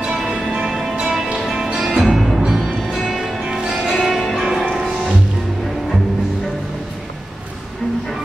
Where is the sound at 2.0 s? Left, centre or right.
Centre.